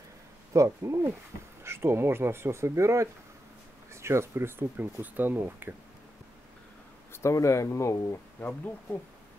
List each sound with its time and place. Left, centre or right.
0.5 s speech: right
7.1 s speech: left
8.4 s speech: left